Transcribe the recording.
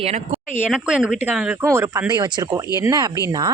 எனக்கும் எங்கள் வீட்டுக்காரங்களுக்கும் ஒரு பந்தயம் வச்சுருக்கோம். என்ன அப்படின்னா,